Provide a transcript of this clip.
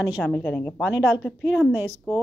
पानी शामिल करेंगे। पानी डालकर फिर हमने इसको